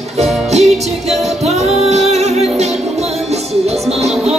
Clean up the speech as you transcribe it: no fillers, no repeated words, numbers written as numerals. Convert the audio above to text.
You took the part that once was my heart.